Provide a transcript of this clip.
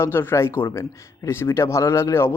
অন্তত ট্রাই করবেন। রেসিপিটা ভালো লাগলে।